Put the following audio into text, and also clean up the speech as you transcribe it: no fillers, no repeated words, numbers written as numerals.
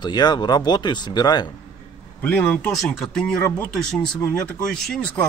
Я работаю, собираю. Блин, Антошенька, ты не работаешь и не собираешь. У меня такое ощущение складывается.